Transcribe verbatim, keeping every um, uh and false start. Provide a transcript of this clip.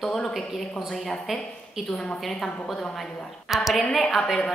Todo lo que quieres conseguir hacer y tus emociones tampoco te van a ayudar. Aprende a perdonar.